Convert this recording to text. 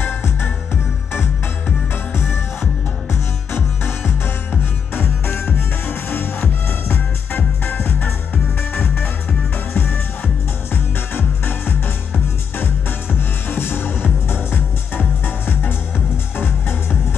(no speech)